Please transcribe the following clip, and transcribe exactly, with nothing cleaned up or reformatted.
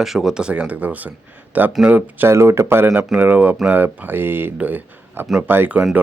Show করতেছে এখানে দেখতে পাচ্ছেন। তো আপনারা চাইলেও এটা পারেন, আপনারাও আপনার এই আপনার পাই কয়েন।